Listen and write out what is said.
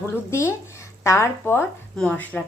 হলুদ দিয়ে তারপর মশলা।